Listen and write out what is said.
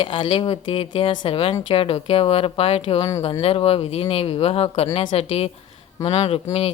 आले होते त्या सर्वांच्या डोक्यावर पाय ठेवून गंधर्व विधीने विवाह करण्यासाठी म्हणून रुक्मिणी.